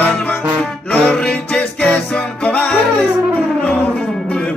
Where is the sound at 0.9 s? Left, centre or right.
Left.